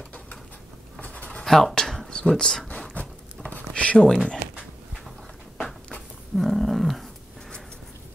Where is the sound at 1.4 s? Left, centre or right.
Centre.